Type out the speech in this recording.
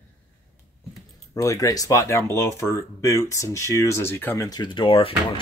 Really great spot down below for boots and shoes as you come in through the door if you don't want to